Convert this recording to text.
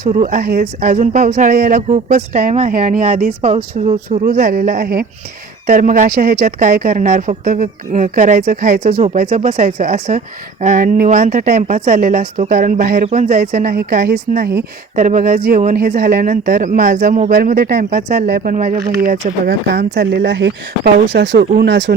सुरू आहेच. अजून पावसाळा यायला खूपच टाईम आहे आणि आधीच पाऊस सुरू सुरू झालेला आहे. तर मग अशा ह्याच्यात काय करणार, फक्त करायचं, खायचं, झोपायचं, बसायचं असं निवांत टाइमपास चाललेला असतो, कारण बाहेर पण जायचं नाही, काहीच नाही. तर बघा, जेवण हे झाल्यानंतर माझा मोबाईलमध्ये टाइमपास चालला आहे, पण माझ्या भैयाचं बघा काम चाललेलं आहे. पाऊस असो, ऊन असो.